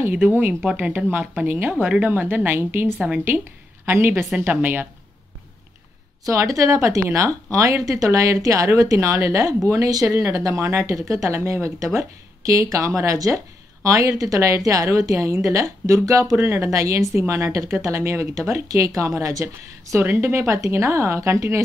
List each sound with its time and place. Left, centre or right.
0.3 s a woman's voice: right
0.7 s a woman's voice: right
2.1 s a woman's voice: right
6.2 s a woman's voice: right
10.0 s a woman's voice: right
11.3 s a woman's voice: right
16.7 s a woman's voice: right
20.0 s speech: right